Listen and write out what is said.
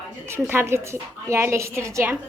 Şimdi tableti yerleştireceğim.